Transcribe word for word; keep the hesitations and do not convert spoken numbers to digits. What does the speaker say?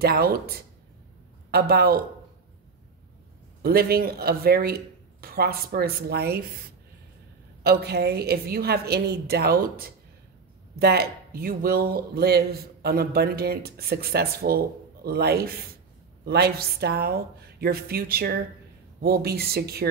Doubt about living a very prosperous life, okay? If you have any doubt that you will live an abundant, successful life, lifestyle, your future will be secure.